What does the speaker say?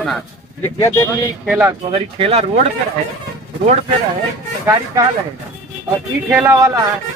ये देख ली ठेला को, अगर ये ठेला रोड पे रहे तो गाड़ी कहाँ लगेगा? और ये ठेला वाला है।